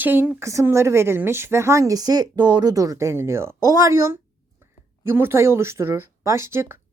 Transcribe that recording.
Şeyin kısımları verilmiş ve hangisi doğrudur deniliyor. Ovaryum yumurtayı oluşturur. Başçık.